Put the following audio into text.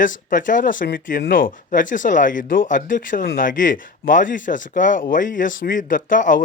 S ಪ್ರಚಾರ ಸಮಿತಿಯನ್ನು ರಚಿಸಲಾಗಿದ್ದು, ಅಧ್ಯಕ್ಷರನ್ನಾಗಿ ಮಾಜಿ ಶಾಸಕ YSV ದತ್ತ.